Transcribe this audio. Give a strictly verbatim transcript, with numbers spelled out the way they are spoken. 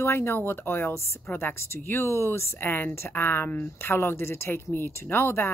Do I know what oils products to use, and um, how long did it take me to know that?